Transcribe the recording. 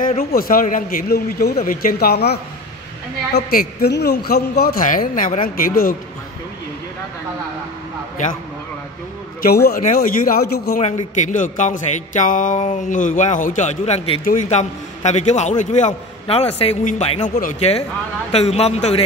Rút hồ sơ để đăng kiểm luôn đi chú, tại vì trên con á nó kẹt cứng luôn, không có thể nào mà đăng kiểm được. Dạ. Chú nếu ở dưới đó chú không đăng kiểm được, con sẽ cho người qua hỗ trợ chú đăng kiểm, chú yên tâm. Tại vì cái mẫu này chú biết không, nó là xe nguyên bản, nó không có độ chế, từ mâm từ đèn.